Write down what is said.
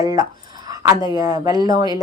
அந்த வெல்லம் இல்லை.